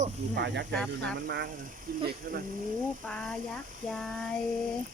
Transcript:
ดูปลายักษ์ใหญ่ดูนะมันมาแล้วนะกินเด็กใช่ไหม โอ้ปลายักษ์ใหญ่